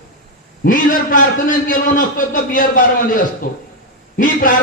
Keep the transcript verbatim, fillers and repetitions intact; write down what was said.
मी जर प्रार्थनेत गेलो नसतो तर बिअर बार मध्ये असतो. मी प्रार्थना.